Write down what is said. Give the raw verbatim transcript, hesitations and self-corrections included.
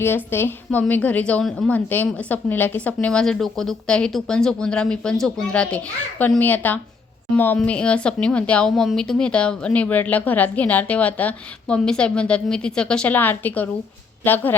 असते. मम्मी घरी जाऊन म्हणते सपनीला की सपने, माझं डोकं दुखतं आहे, तू पण झोपून राहा, मी पण झोपून राहते. पण मी आता मम्मी सपनी म्हणते, अहो मम्मी, तुम्ही आता निबरटला घरात घेणार. तेव्हा आता मम्मी साहेब म्हणतात, मी तिचं कशाला आरती करू, ला घरात.